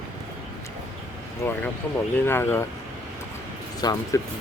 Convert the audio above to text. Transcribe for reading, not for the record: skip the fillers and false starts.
อร่อยครับทั้งหมดนี่น่าจะ30